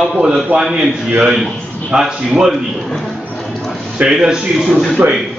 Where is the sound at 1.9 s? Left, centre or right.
Centre.